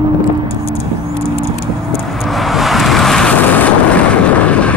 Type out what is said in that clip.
(no speech)